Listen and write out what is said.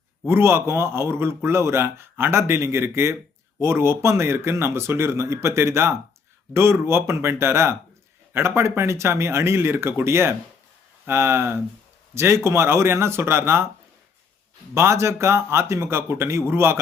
உருவாக்கும், அவர்களுக்குள்ள ஒரு அண்டர் டீலிங் இருக்கு, ஒரு ஒப்பந்தம் இருக்குன்னு நம்ம சொல்லியிருந்தோம். இப்போ தெரியுதா? Door open பண்ணிட்டாரா? எடப்பாடி பழனிசாமி அணியில் இருக்கக்கூடிய ஜெயக்குமார் அவர் என்ன சொல்றாருன்னா, பாஜக அதிமுக கூட்டணி உருவாக்க.